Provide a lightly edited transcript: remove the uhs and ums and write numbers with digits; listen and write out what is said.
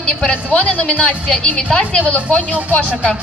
Передзвони, номінація "Імітація великоднього кошика".